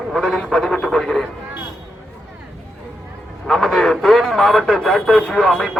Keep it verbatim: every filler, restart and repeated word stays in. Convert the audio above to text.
முதலில் பதிவிட்டுக் கொள்கிறேன். நமது தேனி மாவட்ட ஜாக்டோ ஜியோ அமைப்பு.